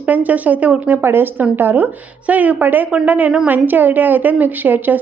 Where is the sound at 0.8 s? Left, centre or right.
Right.